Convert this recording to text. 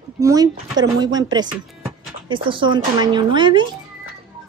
Muy, pero muy buen precio. Estos son tamaño 9.